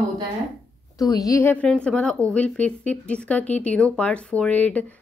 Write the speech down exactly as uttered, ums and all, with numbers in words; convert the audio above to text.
होता है। तो ये है फ्रेंड्स हमारा Oval face shape, जिसका कि तीनों पार्ट्स फोरहेड,